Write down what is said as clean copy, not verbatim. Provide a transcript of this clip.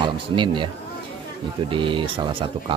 Malam Senin ya, itu di salah satu